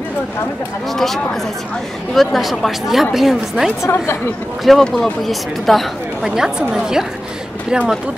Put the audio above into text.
Что еще показать? И вот наша башня. Я, блин, вы знаете, клево было бы, если бы туда подняться наверх и прямо оттуда.